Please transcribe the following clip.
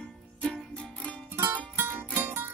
(no speech)